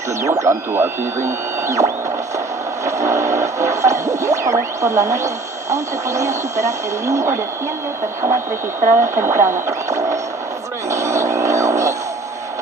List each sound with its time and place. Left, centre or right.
0.2 s speech: right
8.8 s speech: right
10.9 s music: right